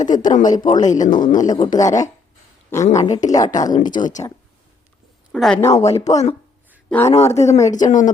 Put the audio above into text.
ഇത്രയും വലിപ്പമുള്ള ഇല്ലെന്ന് തോന്നുന്നു അല്ലേ കൂട്ടുകാരെ? ഞാൻ കണ്ടിട്ടില്ല കേട്ടോ, അതുകൊണ്ട് ചോദിച്ചാണ്. ഇവിടെ എന്നാ വലിപ്പമാണ്. ഞാനോർത്ത് ഇത് മേടിച്ചോണ്ട് വന്ന്.